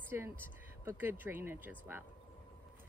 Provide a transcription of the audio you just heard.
But good drainage as well.